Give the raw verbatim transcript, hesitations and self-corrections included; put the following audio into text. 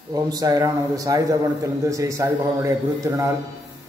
ஓம் சாய்ராம். நமது சாய் தபோவனத்திலிருந்து ஸ்ரீ சாய் பகவானுடைய குரு திருநாள்.